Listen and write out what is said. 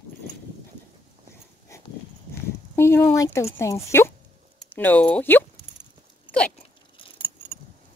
Well, you don't like those things. Heel. No, heel. Good.